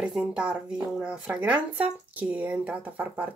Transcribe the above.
Presentarvi una fragranza che è entrata a far parte.